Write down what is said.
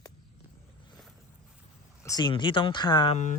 สิ่งที่ต้องทำ